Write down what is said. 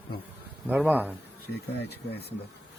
Ну, Нормально. Чекай, чекай сюди.